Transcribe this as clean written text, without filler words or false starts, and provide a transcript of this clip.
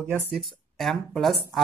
गया 6m plus.